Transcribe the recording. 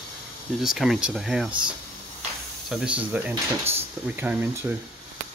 You just come into the house. So this is the entrance that we came into.